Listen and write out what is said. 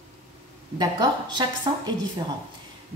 D'accord? Chaque son est différent.